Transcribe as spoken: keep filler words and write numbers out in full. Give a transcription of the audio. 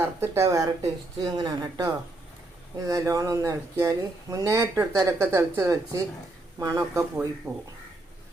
വറുത്തിട്ടാൽ വേറെ ടേസ്റ്റ് അങ്ങനെയാണ് കേട്ടോ. ഇത് നല്ലോണം ഒന്ന് ഇളക്കിയാൽ, മുന്നേ ഇട്ടെടുത്താലൊക്കെ തെളിച്ച് തെളിച്ച് മണമൊക്കെ പോയി പോകും.